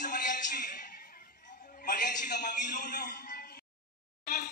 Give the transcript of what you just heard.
Mariachi. Mariachi Kamangilo, no?